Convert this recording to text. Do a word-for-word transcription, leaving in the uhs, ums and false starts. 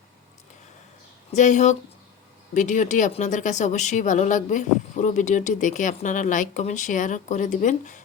যাই হোক, ভিডিওটি আপনাদের কাছে অবশ্যই ভালো লাগবে। পুরো ভিডিওটি দেখে আপনারা like, comment, share করে দিবেন।